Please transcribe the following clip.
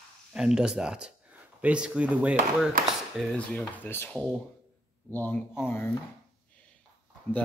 And does that. Basically, the way it works is we have this whole long arm.